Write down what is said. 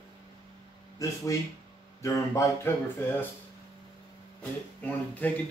This week during Biketoberfest, it wanted to take a